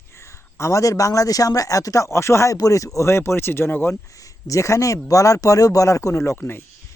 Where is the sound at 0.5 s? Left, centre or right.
Left.